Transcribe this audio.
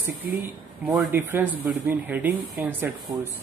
Basically more difference between heading and set course.